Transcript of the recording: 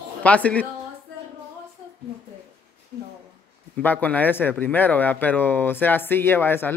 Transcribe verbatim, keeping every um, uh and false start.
Fácil. Doce rosas, no creo. No. Va con la S de primero, ¿verdad? Pero, o sea, sí lleva esa.